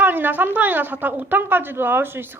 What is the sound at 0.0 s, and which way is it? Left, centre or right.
A woman's voice, right.